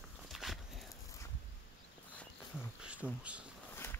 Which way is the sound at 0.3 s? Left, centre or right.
Centre.